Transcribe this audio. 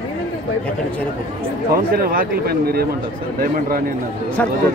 ఎక్కడి నుంచైనా పోటీ చేస్తాం. పవన్ కళ్యాణ్ వ్యాఖ్యల పైన మీరు ఏమంటారు సార్? డైమండ్ రాణి అన్నారు. సార్.